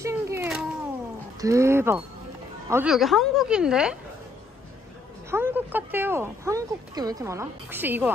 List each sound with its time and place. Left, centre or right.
0.0 s a sound: centre
1.4 s a woman's voice: centre
5.3 s speech: centre